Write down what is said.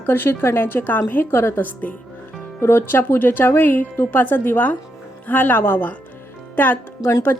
आकर्षित करण्याचे काम हे करत असते. रोजच्या पूजेच्या वेळी तुपाचा दिवा हा लावावा. त्यात गणपती.